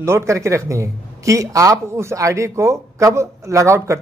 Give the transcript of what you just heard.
Note करके रखनी है कि आप उस आईडी को कब लॉग आउट करते।